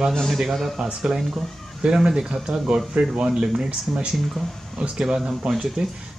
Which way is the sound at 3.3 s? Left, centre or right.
Right.